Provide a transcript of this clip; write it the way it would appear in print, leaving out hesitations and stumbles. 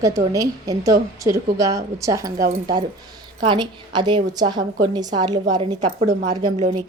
పుట్టుకతోనే ఎంతో చురుకుగా ఉత్సాహంగా ఉంటారు. కానీ అదే ఉత్సాహం కొన్నిసార్లు వారిని తప్పుడు మార్గంలోని.